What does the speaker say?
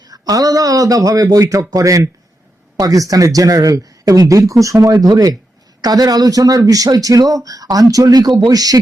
আলাদা আলাদাভাবে বৈঠক করেন পাকিস্তানের জেনারেল এবং দীর্ঘ সময় ধরে তাদের আলোচনার বিষয় ছিল আঞ্চলিক ও বৈশ্বিক।